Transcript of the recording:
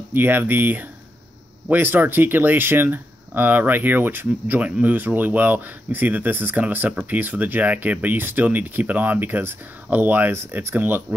You have the waist articulation right here, which joint moves really well. You can see that this is kind of a separate piece for the jacket, but you still need to keep it on because otherwise it's going to look